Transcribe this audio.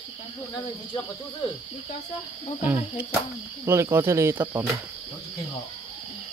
Ừ. Lo lại có thế này tắt tỏn.